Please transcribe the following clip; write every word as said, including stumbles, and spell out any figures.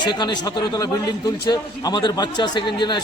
সেখানে সতেরো তলা বিল্ডিং তুলছে। আমাদের বাচ্চা সেকেন্ড জেনারেশন।